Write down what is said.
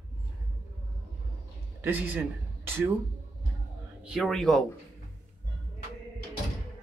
The season 2. Here we go.